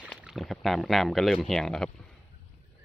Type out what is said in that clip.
นี่ครับน้ำก็เริ่มแห้งแล้วครับ